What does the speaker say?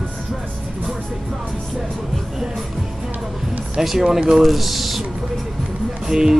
Next you're going to want to go is page.